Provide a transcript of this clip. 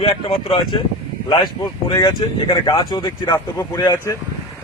একটা মাত্র আছে, লাইট পোস্ট পড়ে গেছে, এখানে গাছও দেখছি রাস্তার উপর পড়ে আছে।